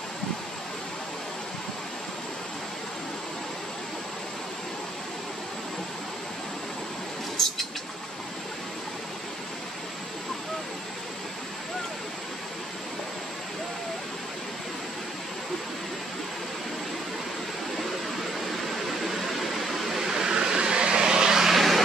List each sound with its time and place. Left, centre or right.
7.4 s vehicle: centre
19.0 s a sound: centre
20.1 s vehicle: right
21.5 s vehicle: centre